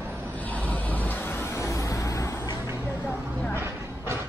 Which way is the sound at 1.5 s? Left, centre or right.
Left.